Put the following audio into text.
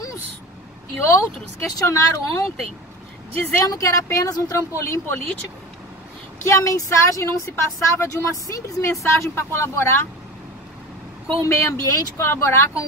Uns e outros questionaram ontem, dizendo que era apenas um trampolim político, que a mensagem não se passava de uma simples mensagem para colaborar com o meio ambiente, colaborar com